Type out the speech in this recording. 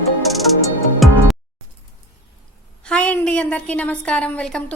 Hi అండి, అందరికీ నమస్కారం. Welcome to